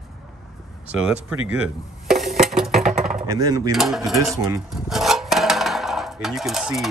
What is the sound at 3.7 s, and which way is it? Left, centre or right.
Speech, centre.